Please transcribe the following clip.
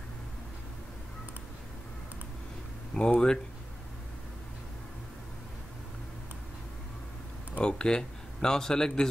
Move it. Okay, now select this